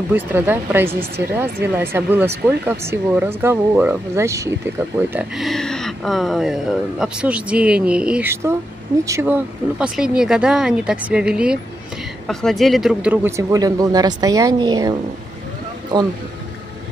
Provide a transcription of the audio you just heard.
Быстро, да, произнести, развелась, а было сколько всего разговоров, защиты какой-то, обсуждений. И что? Ничего. Ну, последние года они так себя вели, охладели друг к другу, тем более он был на расстоянии, он